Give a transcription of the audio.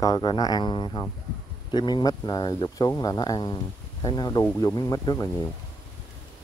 Coi coi nó ăn không. Chứ miếng mít là dục xuống là nó ăn, thấy nó đu vô miếng mít rất là nhiều.